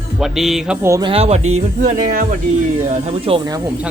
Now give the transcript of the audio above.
หวัดดีครับผมนะฮะหวัดดีเพื่อนๆนะฮะหวัดดีท่านผู้ชมนะครับผมช่าง